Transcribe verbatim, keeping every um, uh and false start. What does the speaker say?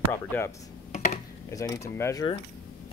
Proper depth is I need to measure.